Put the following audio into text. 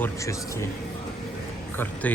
Творчості, картини.